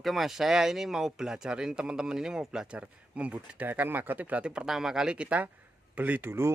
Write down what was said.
Oke Mas, saya ini mau belajarin teman-teman ini mau belajar membudidayakan maggot itu berarti pertama kali kita beli dulu.